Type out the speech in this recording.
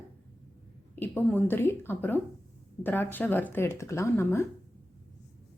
இப்போ முந்திரி அப்புறம் திராட்சை வறுத்து எடுத்துக்கலாம் நம்ம.